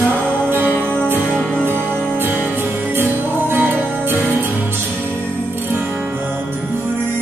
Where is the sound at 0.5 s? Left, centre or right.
Right.